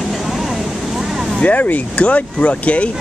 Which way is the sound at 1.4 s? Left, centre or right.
Left.